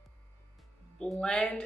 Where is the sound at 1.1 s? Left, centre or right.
Centre.